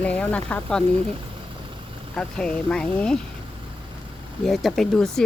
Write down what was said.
แล้วนะคะ ตอนนี้ โอเคไหม เดี๋ยวจะไปดูซิ